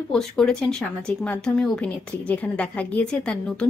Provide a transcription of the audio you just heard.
Post করেছেন সামাজিক মাধ্যমে অভিনেত্রী, যেখানে দেখা গিয়েছে তার নতুন।